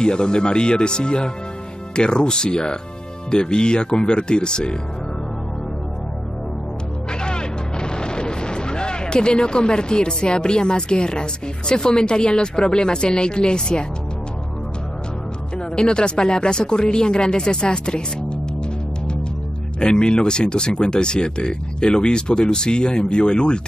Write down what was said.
Donde María decía que Rusia debía convertirse. Que de no convertirse habría más guerras, se fomentarían los problemas en la iglesia. En otras palabras, ocurrirían grandes desastres. En 1957, el obispo de Lucía envió el último